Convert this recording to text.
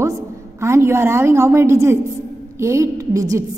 And you are having how many digits? 8 digits.